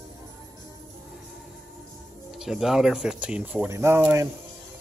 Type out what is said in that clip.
It's your odometer, 1549.